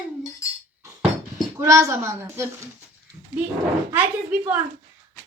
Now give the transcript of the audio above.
Kura zamanı. Dur. Herkes bir puan.